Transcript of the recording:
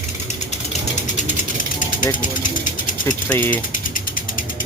เลข14